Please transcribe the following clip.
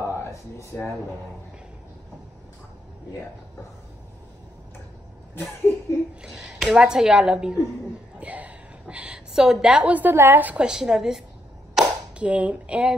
Gosh, Michelle. Yeah. If I tell you I love you. So that was the last question of this game, and.